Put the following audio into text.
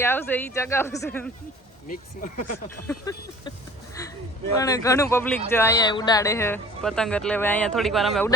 આવશે ઈ ચગાવશે. મિક્સ. પણ ઘણું પબ્લિક જો અહીંયા ઉડાડે છે પતંગ, એટલે હવે અહીંયા થોડીક વાર અમે.